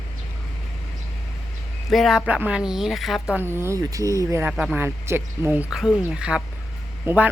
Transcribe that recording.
เวลาประมาณนี้นะครับ ตอนนี้อยู่ที่เวลาประมาณ7:30นะครับ หมู่บ้าน